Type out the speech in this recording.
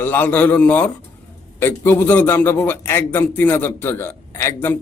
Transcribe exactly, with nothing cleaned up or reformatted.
লালটা হলো নর। এই কবুতরের দামটা পড়বে একদম তিন হাজার টাকা, একদম।